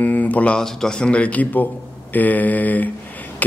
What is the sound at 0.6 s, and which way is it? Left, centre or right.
A man's voice, centre.